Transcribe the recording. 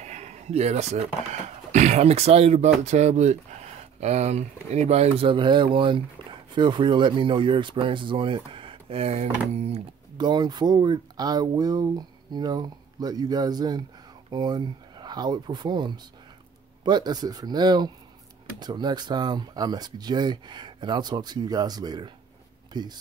Yeah, that's it. I'm excited about the tablet. Anybody who's ever had one, feel free to let me know your experiences on it. And going forward, I will, let you guys in on how it performs. But that's it for now. Until next time, I'm SBJ, and I'll talk to you guys later. Peace.